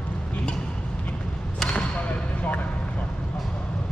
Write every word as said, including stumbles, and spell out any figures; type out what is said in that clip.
In. In. Short, short.